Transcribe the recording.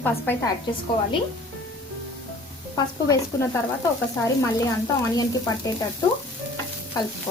పసుపు అయితే యాడ్ చేసుకోవాలి. పసుపు వేసుకున్న తర్వాత ఒకసారి మళ్ళీ అంతా ఆనియన్కి పట్టేటట్టు కలుపుకోవాలి.